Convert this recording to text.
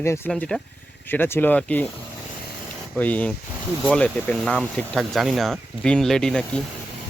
দিয়েছিলাম যেটা, সেটা ছিল আর কি ওই কি বলে পেঁপের নাম ঠিকঠাক জানি না, গ্রিন লেডি নাকি।